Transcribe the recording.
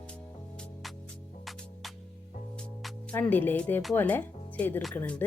കണ്ടില്ലേ, ഇതേപോലെ ചെയ്തെടുക്കുന്നുണ്ട്.